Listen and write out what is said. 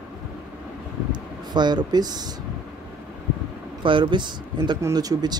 5 rupees, 5 rupees ఇంతకుముందు చూపించిన.